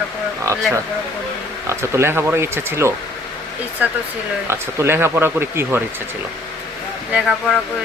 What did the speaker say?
আচ্ছা। লেখাপড়া করি। আচ্ছা, তো লেখাপড়ার ইচ্ছা ছিল? ইচ্ছা তো ছিল। আচ্ছা, তো লেখাপড়া করে কি হওয়ার ইচ্ছা ছিল? লেখাপড়া করে।